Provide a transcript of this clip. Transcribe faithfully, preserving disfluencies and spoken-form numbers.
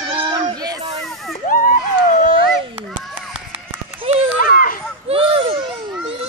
Yes.